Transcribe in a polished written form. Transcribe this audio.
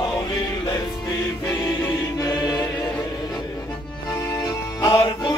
Aurileț divine.